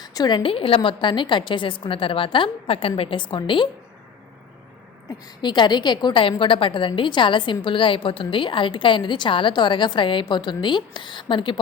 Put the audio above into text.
చూడండి, ఇలా మొత్తాన్ని కట్ చేసేసుకున్న తర్వాత పక్కన పెట్టేసుకోండి. ఈ కర్రీకి ఎక్కువ టైం కూడా పట్టదండి, చాలా సింపుల్గా అయిపోతుంది. అరటికాయ అనేది చాలా త్వరగా ఫ్రై అయిపోతుంది మనకి.